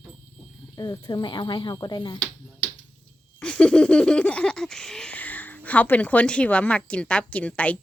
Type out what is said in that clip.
เออ เธอไม่เอาให้เฮาก็ได้นะ เฮาเป็นคนที่ว่ามักกินตับกินไต